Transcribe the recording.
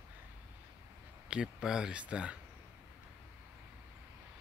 Qué padre está.